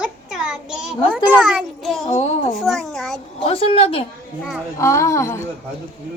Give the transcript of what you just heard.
મસ્ત લાગે. ઓહો, અસલ લાગે. આહા.